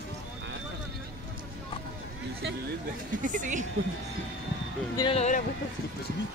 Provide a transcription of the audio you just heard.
Sí. Yo no lo hubiera puesto.